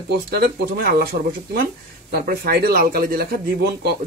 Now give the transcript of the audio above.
পোস্টারের প্রথমে আল্লাহ সর্বশক্তিমান, তারপরে সাইডে লাল কালি দিয়ে লেখা জীবন।